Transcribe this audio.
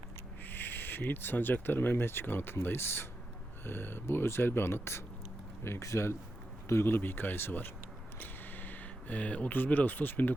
Şehit Sancaktar Mehmetçik anıtındayız. Bu özel bir anıt. Güzel, duygulu bir hikayesi var. 31 Ağustos.